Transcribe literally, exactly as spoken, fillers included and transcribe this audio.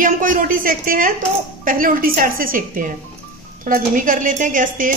हम कोई रोटी सेकते हैं तो पहले उल्टी साइड से सेकते हैं, थोड़ा धीमी कर लेते हैं गैस तेज।